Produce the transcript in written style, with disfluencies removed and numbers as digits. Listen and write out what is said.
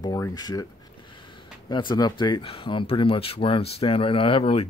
Boring shit. That's an update on pretty much where I stand right now. I haven't really